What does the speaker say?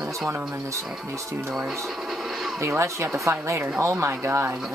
That's one of them in these two doors. The Leshy you have to fight later, and oh my god.